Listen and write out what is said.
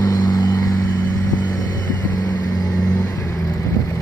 (no speech)